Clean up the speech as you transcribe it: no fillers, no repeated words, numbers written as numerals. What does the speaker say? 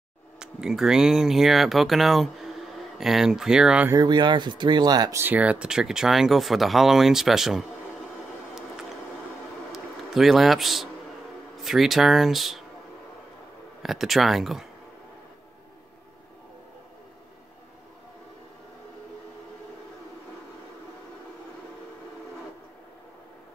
Green here at Pocono, and here we are for 3 laps here at the Tricky Triangle for the Halloween special. 3 laps, 3 turns at the Triangle.